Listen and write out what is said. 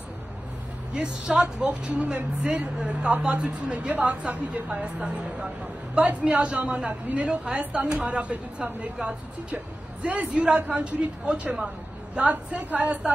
Ես շատ ողջունում եմ ձեր կապվածությունը եւ Արցախի եւ Հայաստանի նկատմամբ, բայց միաժամանակ լինելով Հայաստանի Հանրապետության ներկայացուցիչը, ձեզ յուրաքանչյուրիդ կոչ եմ անում, դարձեք Հայաստանի։